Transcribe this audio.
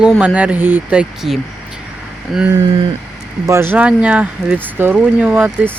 Енергії такі. Бажання відсторонюватись.